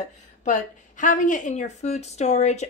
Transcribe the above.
But having it in your food storage.